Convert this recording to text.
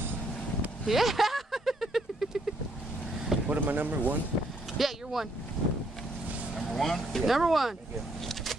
Yeah. What am I number one? Yeah, you're one. Number one? Yeah. Number one. Thank you.